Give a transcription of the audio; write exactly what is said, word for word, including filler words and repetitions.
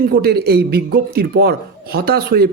কোর্টের এই বিজ্ঞপ্তির পর হতাশ হয়ে।